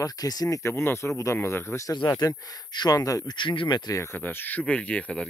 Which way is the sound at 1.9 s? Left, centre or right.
Left.